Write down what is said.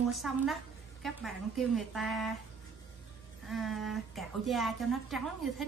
Mua xong đó, các bạn kêu người ta cạo da cho nó trắng như thế.